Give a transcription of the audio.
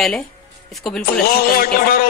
पहले इसको बिल्कुल अच्छे तरीके से।